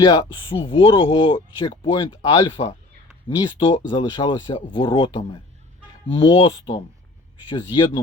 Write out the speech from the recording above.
Для суворого Чекпойнт Альфа місто залишалося воротами, мостом, що з'єднував.